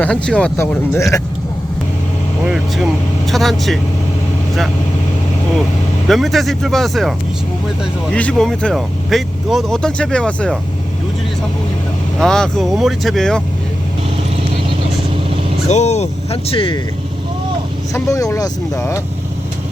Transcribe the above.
한치가 왔다고 그러는데 오늘 지금 첫 한치. 자, 몇 미터에서 입질 받았어요? 25m에서 25m요. 어떤 채비에 왔어요? 요질이 30입니다. 아, 그 오모리 채비예요? 예. 오, 한치 3봉에 올라왔습니다.